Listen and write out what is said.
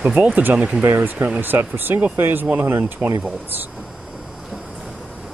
The voltage on the conveyor is currently set for single phase 120 volts.